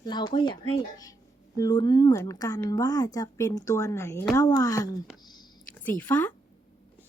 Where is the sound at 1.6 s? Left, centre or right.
Centre.